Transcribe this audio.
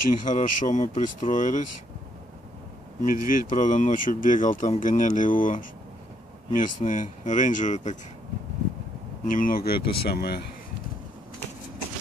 Очень хорошо мы пристроились. Медведь, правда, ночью бегал, там гоняли его местные рейнджеры, так немного это самое.